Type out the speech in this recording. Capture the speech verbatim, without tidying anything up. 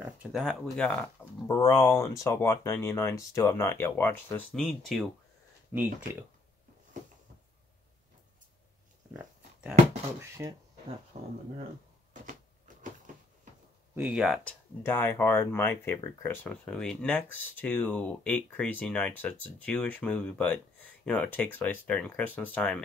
After that, we got Brawl in Cell Block ninety-nine. Still have not yet watched this. Need to. Need to. That, oh shit, that fell on the ground. We got Die Hard, my favorite Christmas movie. Next to Eight Crazy Nights, that's a Jewish movie, but, you know, it takes place during Christmas time.